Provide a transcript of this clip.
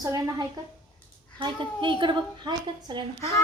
सगळ्यांना हाय कर, हाय कर. हे इकडे बघ, हाय कर सगळ्यांना, हाय.